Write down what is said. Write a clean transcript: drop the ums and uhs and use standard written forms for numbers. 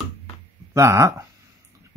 That.